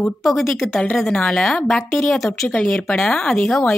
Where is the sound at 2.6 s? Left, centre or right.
Left.